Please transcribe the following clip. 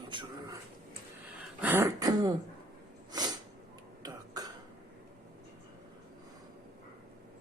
Нічого нема. Так.